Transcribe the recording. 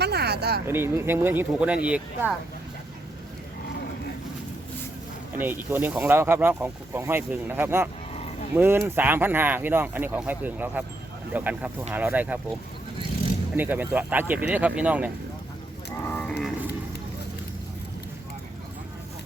ปัญหาจ้ะ ตัวนี้เฮงมือหิงถูกกว่านั้นอีก จ้ะ อันนี้อีกตัวหนึ่งของเราครับเนาะของห้อยพึ่งนะครับเนาะ13,500พี่น้อง อันนี้ของห้อยพึ่งเราครับเดียวกันครับโทรหาเราได้ครับผม อันนี้ก็เป็นตัวตาเก็บไปเลยครับพี่น้องเนี่ย